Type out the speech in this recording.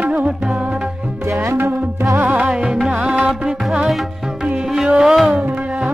রাত যেন যায় না বৃথাই প্রিয়।